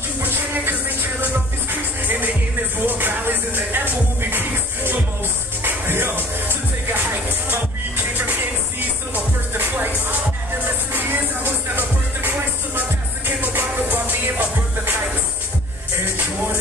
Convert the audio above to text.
Virginia, 'cause they chilling on these creeks. In the end, there's more valleys, and there ever will be peace for most. Yo, to take a hike. My weed came from NC, so I'm first in flight. Adolescent years, I was never first in flight. So my pastor came along and brought me in my birth of nights. And Jordan.